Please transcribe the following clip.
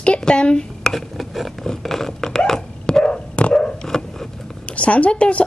Get them. Sounds like there's